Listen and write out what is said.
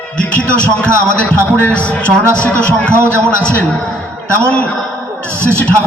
দীক্ষিত সংখ্যা, আমাদের ঠাকুরের চরণাশ্রিত সংখ্যাও যেমন আছেন, তেমন শ্রী শ্রী ঠাকুর।